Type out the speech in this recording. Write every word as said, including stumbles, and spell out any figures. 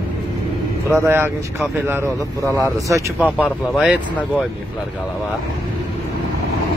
Burada yəqin ki kafelləri olub, buraları da söküb aparıblar. Bax, heç nə qoymayıblar qala, bax.